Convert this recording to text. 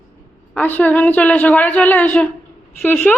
আসো, এখানে চলে এসো, ঘরে চলে এসো। শুশু।